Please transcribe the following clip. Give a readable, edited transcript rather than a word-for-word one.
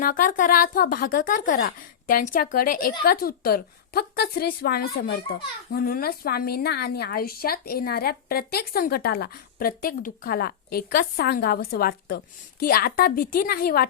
गुणाकार करा अथवा भागाकार करा, त्यांच्याकडे एकच उत्तर, फक्त श्री स्वामी समर्थ. म्हणूनच स्वामींना आणि आयुष्यात येणाऱ्या प्रत्येक संकटाला, प्रत्येक दुःखाला एकच सांगावंसं वाटतं की आता भीती नाही वाटत.